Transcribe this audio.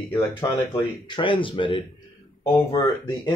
Electronically transmitted over the